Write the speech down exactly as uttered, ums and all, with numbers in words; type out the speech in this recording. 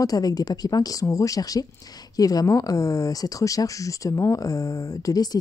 Avec des papiers peints qui sont recherchés, qui est vraiment euh, cette recherche justement euh, de l'esthétique.